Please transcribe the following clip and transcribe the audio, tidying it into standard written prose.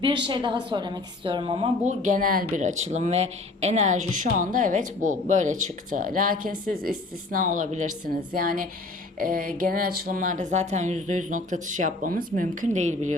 Bir şey daha söylemek istiyorum ama bu genel bir açılım ve enerji şu anda evet bu böyle çıktı. Lakin siz istisna olabilirsiniz. Yani genel açılımlarda zaten %100 nokta atışı yapmamız mümkün değil biliyorsunuz.